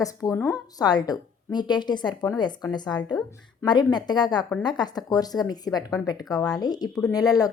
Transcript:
ఒక spoon salt, మీ టేస్ట్కి సరిపోను వేసుకోండి సాల్ట్. మరి మెత్తగా కాకుండా కాస్త కోర్సుగా మిక్సీ పట్టుకొని పెట్టుకోవాలి. ఇప్పుడు నీళ్ళలో.